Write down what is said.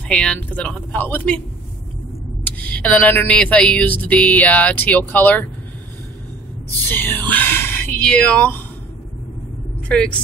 Hand because I don't have the palette with me. And then underneath I used the teal color. So, yeah. Pretty